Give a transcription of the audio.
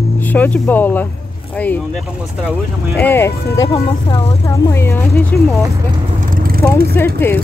Show de bola. Aí. Não der pra mostrar hoje, amanhã. É, se não der pra mostrar hoje, amanhã a gente mostra. Com certeza.